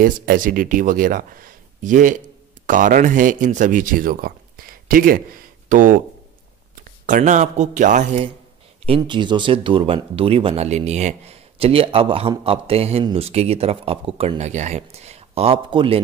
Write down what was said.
Gas, acidity वगैरह, ये कारण है इन सभी चीज़ों का। ठीक है, तो करना आपको क्या है, इन चीज़ों से दूरी बना लेनी है। चलिए अब हम आते हैं नुस्खे की तरफ। आपको करना क्या है, आपको लेना।